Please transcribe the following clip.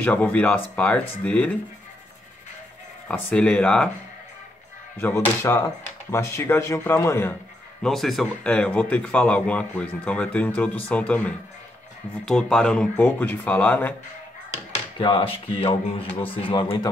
Já vou virar as partes dele. Acelerar. Já vou deixar mastigadinho pra amanhã. Não sei se eu... É, eu vou ter que falar alguma coisa, então vai ter introdução também. Tô parando um pouco de falar, né? Que acho que alguns de vocês não aguentam.